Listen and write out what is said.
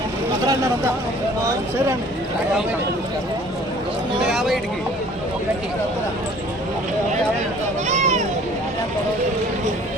సరే.